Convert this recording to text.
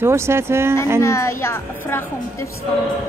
Doorzetten. En ja, vragen om tips van.